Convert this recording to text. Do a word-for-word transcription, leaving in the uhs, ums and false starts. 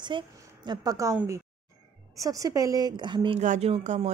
से पकाऊंगी। सबसे पहले हमें गाजरों का।